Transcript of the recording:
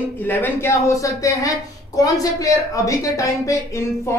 11 क्या हो सकते हैं, कौन से प्लेयर अभी के टाइम पे इन फॉर्म।